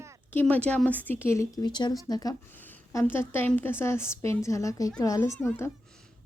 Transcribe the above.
की मजा मस्ती केली की विचारूच नका. आमचा टाईम कसा स्पेंड झाला काही कळालंच नव्हतं.